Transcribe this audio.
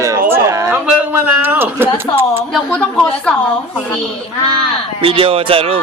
จ้า เอาเบิ้งมะนาว เหลือสอง เดี๋ยวกูต้องโพสต์ก่อน สี่ห้า วิดีโอจะลูก